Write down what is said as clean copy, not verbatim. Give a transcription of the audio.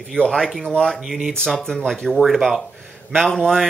If you go hiking a lot and you need something, like you're worried about mountain lions,